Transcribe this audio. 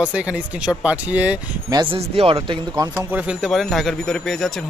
আছে, এখানে স্ক্রিনশট পাঠিয়ে মেসেজ দিয়ে অর্ডারটা কিন্তু কনফার্ম করে ফেলতে পারেন। ঢাকার ভিতরে পেয়ে যাচ্ছেন।